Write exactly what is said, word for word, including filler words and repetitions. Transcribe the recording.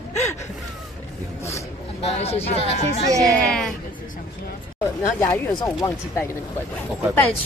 谢谢，谢谢。然后亚运的时候，我忘记带那个乖乖，带。